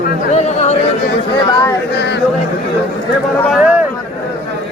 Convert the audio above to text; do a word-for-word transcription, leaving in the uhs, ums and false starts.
এ বড় ভাই।